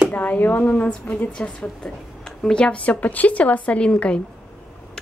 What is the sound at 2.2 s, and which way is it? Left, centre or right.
Speech, centre.